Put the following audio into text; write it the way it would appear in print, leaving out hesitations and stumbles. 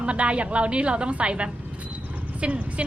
รมดาอย่างเรานี่เราต้องใส่แบบ สิ้น